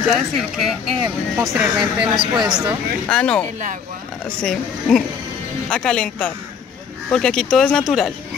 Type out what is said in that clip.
Voy a decir que posteriormente hemos puesto Ah, no. el agua. Ah, sí, a calentar, porque aquí todo es natural.